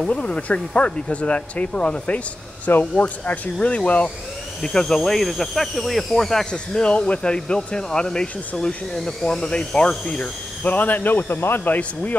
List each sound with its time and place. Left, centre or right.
0.1 s speech: left
3.0 s speech: left
3.5 s speech: left
4.6 s speech: centre
6.5 s speech: left
10.6 s speech: left